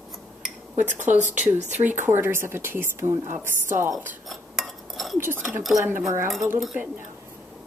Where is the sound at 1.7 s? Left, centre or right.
Right.